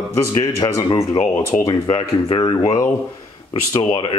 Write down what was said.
This gauge hasn't moved at all. It's holding vacuum very well. There's still a lot of